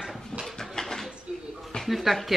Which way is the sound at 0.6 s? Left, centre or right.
Centre.